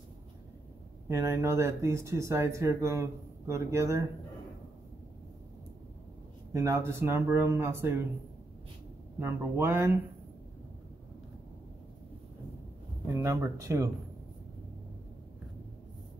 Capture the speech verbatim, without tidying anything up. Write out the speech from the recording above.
And I know that these two sides here go, go together. And I'll just number them. I'll say number one and number two.